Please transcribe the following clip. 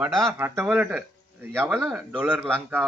වඩා රටවලට යවලා ඩොලර් ලංකාවට.